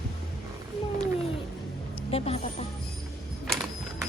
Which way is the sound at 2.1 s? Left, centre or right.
Left.